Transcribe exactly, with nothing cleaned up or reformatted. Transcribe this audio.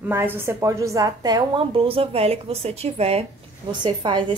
Mas você pode usar até uma blusa velha que você tiver. Você faz